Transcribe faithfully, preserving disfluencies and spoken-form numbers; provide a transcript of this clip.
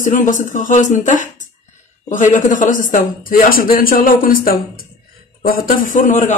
لون بسيط خالص من تحت، وهيبقى كده خلاص استوت. هي عشر دقايق ان شاء الله وتكون استوت، واحطها في الفرن وارجع.